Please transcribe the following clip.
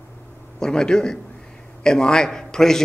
What am I doing? Am I praising